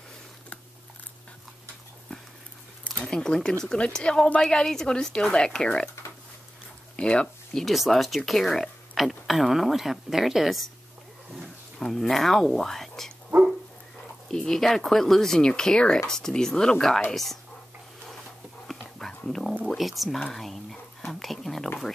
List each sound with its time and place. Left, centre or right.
3.0 s a woman's voice: centre
7.0 s speech: centre
7.6 s speech: centre
11.8 s speech: centre
14.3 s a woman's voice: centre
18.7 s dog: centre
19.7 s speech: centre